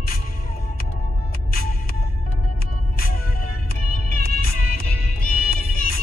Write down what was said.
(no speech)